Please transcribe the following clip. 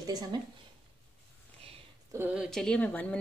समय। तो चलिए मैं 1 मिनट।